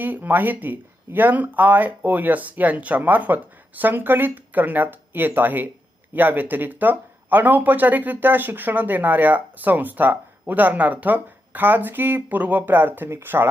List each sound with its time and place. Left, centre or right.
0.0 s speech: right